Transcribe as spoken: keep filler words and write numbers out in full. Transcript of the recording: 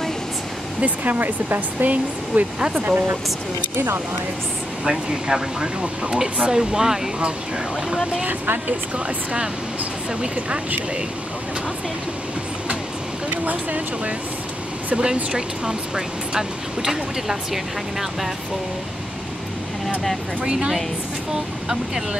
This camera is the best thing we've ever bought in our lives. Thank you, cabin crew. It's so wide and it's got a stand, so we could actually go to Los Angeles. Go to Los Angeles. So we're going straight to Palm Springs, and we're doing what we did last year and hanging out there for hanging out there for a three nights days before, and we get a little